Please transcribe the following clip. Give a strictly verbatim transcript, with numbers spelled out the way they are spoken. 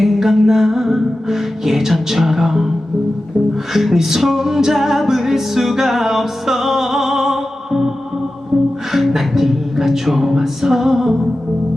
생각나 예전처럼 네 손잡을 수가 없어. 난 네가 좋아서.